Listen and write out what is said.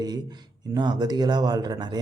இன்னும் அகதிகளாக வாழ்கிற நிறைய.